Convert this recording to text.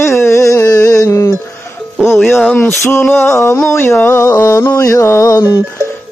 Uyan sunam uyan uyan.